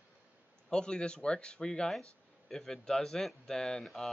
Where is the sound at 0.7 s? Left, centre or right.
Centre.